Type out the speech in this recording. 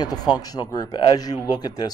At the functional group, as you look at this,